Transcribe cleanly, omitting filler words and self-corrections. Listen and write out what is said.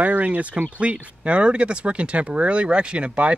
Wiring is complete. Now in order to get this working temporarily, we're actually going to